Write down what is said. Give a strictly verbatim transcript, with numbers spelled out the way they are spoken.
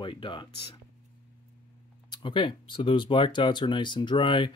White dots. Okay, so those black dots are nice and dry.